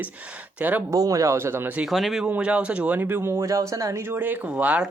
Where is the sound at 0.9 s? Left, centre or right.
Right.